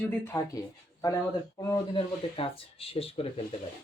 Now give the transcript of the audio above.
যদি থাকে তাহলে আমাদের 15 দিনের মধ্যে কাজ শেষ করে ফেলতে পারি।